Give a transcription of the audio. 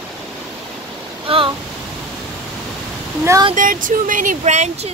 Oh. No, there are too many branches.